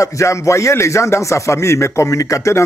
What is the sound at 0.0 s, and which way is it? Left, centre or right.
Speech, left.